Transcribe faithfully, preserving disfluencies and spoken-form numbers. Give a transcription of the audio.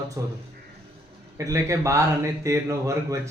શોધો. એટલે કે બાર અને તેરનો વર્ગ વચ્ચે.